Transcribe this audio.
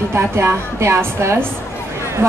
Activitatea de astăzi.